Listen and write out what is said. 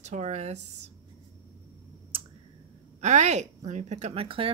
Taurus. All right, let me pick up my